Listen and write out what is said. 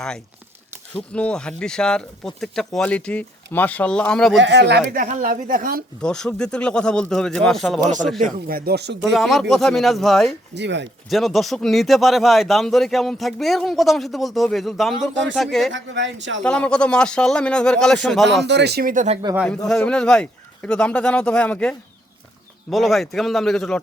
ভাই শুকনো হাড্ডি সার, প্রত্যেকটা কোয়ালিটি মার্শাল্লাহ। আমরা বলতেছি ভাই, লাভি দেখান, লাভি দেখান। দর্শকদের তো এগুলো কথা বলতে হবে যে মার্শাল্লাহ ভালো কালেকশন। দর্শক দেখুক ভাই, দর্শক দেখে তবে আমার কথা মিনাজ ভাই, জি ভাই, যেন দর্শক নিতে পারে ভাই, দাম দরে কেমন থাকবে এরকম কথা আমার সাথে বলতে হবে। যদি দাম দর কম থাকে থাকবে ভাই ইনশাআল্লাহ। তাহলে আমার কথা মার্শাল্লাহ মিনাজ ভাইয়ের কালেকশন ভালো আছে। দাম দরে সীমিত থাকবে ভাই। সীমিত থাকবে। মিনাজ ভাই একটু দামটা জানাও তো ভাই আমাকে, বলো ভাই কেমন দাম রেখেছো?